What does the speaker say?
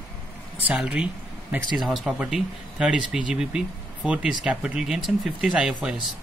Salary, next is house property, third is PGBP, fourth is capital gains, and fifth is IFOS.